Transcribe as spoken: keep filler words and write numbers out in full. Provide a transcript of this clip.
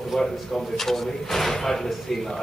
The work that's gone before me, the fabulous team that